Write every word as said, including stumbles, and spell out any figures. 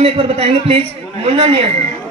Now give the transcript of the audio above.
एक बार बताएंगे प्लीज? मुन्ना यादव।